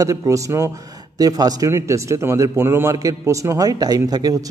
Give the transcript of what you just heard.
প্রশ্নতে first unit টেস্টে তোমাদের 15 মার্কের প্রশ্ন হয়, টাইম থাকে হচ্ছে।